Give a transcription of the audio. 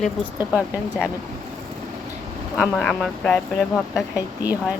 বুঝতে পারবেন যে আমি আমার প্রায় প্রায় ভর্তা খাইতেই হয়।